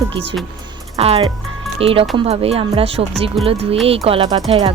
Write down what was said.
কিছুই। আর এই রকমভাবেই আমরা সবজিগুলো ধুয়ে এই কলা পাতায় রাখবো।